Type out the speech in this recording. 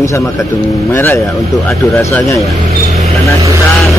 Sama gadung merah ya untuk adu rasanya ya, karena kita.